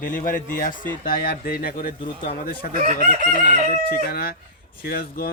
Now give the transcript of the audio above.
Delivery দিয়ে আসছি। তাই আর দেরি না করে দ্রুত আমাদের সাথে যোগাযোগ করুন। আমাদের ঠিকানা সিরাজগঞ্জ।